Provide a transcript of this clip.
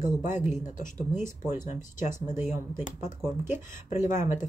Голубая глина, то, что мы используем. Сейчас мы даем вот эти подкормки, проливаем это.